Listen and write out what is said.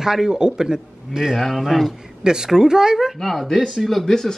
How do you open it? Yeah, I don't know. The screwdriver? No, this, see, look, this is